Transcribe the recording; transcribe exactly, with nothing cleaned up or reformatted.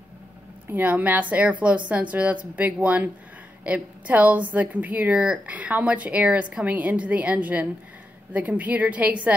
You know, mass airflow sensor, that's a big one. It tells the computer how much air is coming into the engine. The computer takes that